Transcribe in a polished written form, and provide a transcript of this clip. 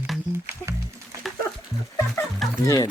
Ні.